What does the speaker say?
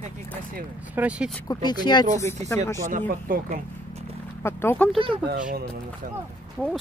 Какие красивые. Спросить, купить яйца Только не трогайте сетку, она под током. Под током ты думаешь? Да, вон она натянута. О,